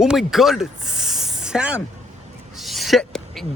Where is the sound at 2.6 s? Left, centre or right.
Centre.